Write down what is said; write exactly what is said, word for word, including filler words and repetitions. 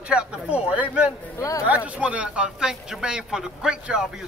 Chapter four, amen. I just want to uh, thank Jermaine for the great job he is.